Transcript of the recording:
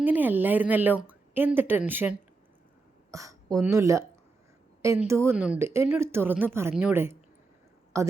ഇങ്ങനെയല്ലായിരുന്നല്ലോ. എന്ത് ടെൻഷൻ? ഒന്നുമില്ല. എന്തോ ഒന്നുണ്ട്. എന്നോട് തുറന്ന് പറഞ്ഞൂടെ?